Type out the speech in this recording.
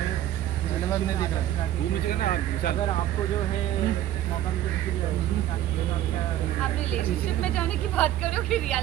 अगर आपको जो है मौका मिले किसी रिलेशनशिप में जाने के लिए, तो आप क्या? आप रिलेशनशिप में जाने की बात करो कि रियलिटी?